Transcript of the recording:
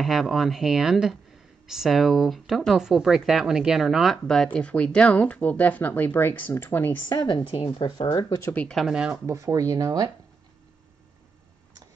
Have on hand. So don't know if we'll break that one again or not, but if we don't, we'll definitely break some 2017 Preferred, which will be coming out before you know it.